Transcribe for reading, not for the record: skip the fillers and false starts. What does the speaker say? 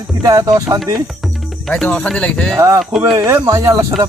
কিটা এত অশান্তি? ভাই, তোমার অশান্তি লাগছে? হ্যাঁ, খুবই। এ মাইয়ালার সাথে।